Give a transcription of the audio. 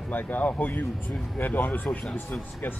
Like, how you had on the social distance,